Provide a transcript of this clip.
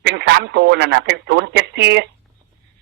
เป็นสามตัวนั่นน่ะ เป็น 074